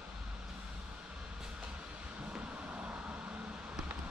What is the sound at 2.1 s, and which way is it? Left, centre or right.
Vehicle, right.